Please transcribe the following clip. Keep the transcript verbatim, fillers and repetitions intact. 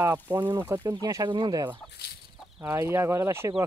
Pondo no canto, eu não tinha achado o ninho dela. Aí agora ela chegou.